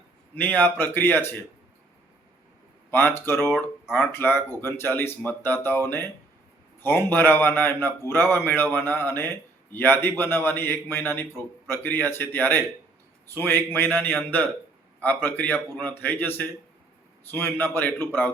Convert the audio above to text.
આ પ્રક્રિયા છે. 5 કરોડ 8 લાખ 39 મતદાતાઓને ફોર્મ ભરાવવાના, એમના પુરાવા મેળવવાના અને યાદી બનાવવાની એક મહિનાની પ્રક્રિયા છે. ત્યારે શું એક મહિનાની અંદર આ પ્રક્રિયા પૂર્ણ થઈ જશે? શું એમના પર એટલું પ્રાવધાન?